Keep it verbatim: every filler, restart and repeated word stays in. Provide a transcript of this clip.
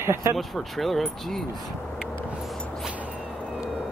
So much for a trailer hook, jeez.